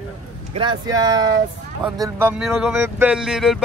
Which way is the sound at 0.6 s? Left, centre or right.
Centre.